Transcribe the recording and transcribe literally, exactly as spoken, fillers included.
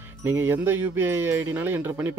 நீங்கள் எந்த UPI ஐடினாலும் enter பண்ணி.